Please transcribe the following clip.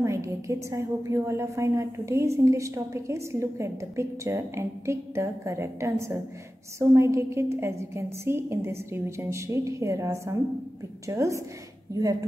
My dear kids, I hope you all are fine. Our today's English topic is look at the picture and tick the correct answer. So my dear kids, as you can see in this revision sheet, here are some pictures. You have to